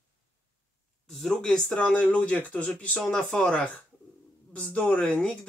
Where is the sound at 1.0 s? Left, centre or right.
Centre; by 3.0 s left.